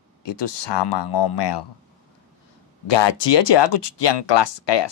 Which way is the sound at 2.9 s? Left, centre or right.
Left.